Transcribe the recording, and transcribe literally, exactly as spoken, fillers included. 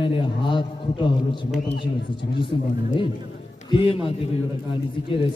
हात खुट्टाहरू झिम्बा तङसिङ रहेछ झाँजी सुम्बाहरूले। त्यही माथिको एउटा कहानी चाहिँ के रहेछ।